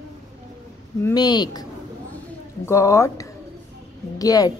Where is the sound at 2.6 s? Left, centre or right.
Centre.